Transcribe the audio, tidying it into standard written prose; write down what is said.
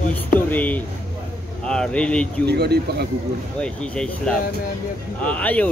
History, religion. Oway, sii sa Islam. Aya.